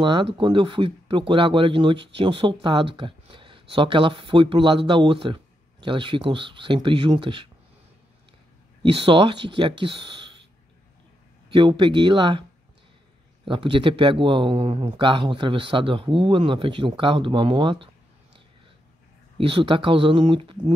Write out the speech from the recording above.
Lado, quando eu fui procurar agora de noite, tinham soltado, cara. Só que ela foi pro lado da outra, que elas ficam sempre juntas. E sorte que aqui que eu peguei lá. Ela podia ter pego um carro atravessado a rua, na frente de um carro, de uma moto. Isso está causando muito,